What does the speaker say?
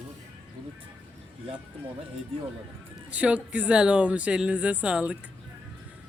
Bunu yaptım ona hediye olarak. Çok güzel olmuş. Elinize sağlık.